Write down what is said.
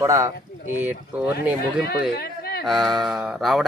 కూడా ఈ టోర్నీ ముగింపు రావడం.